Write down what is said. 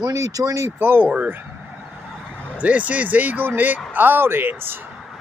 2024. This is Eagle Nick Audits.